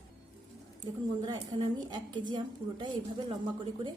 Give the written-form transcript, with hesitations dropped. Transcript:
দেখুন বন্ধুরা, এখানে আমি 1 কেজি আম পুরোটাই এইভাবে লম্বা করে করে।